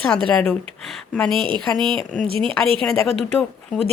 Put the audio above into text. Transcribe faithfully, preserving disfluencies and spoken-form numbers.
Santra root. মানে এখানে যিনি, আর এখানে দেখো দুটো।